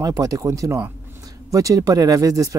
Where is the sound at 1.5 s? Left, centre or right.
Right.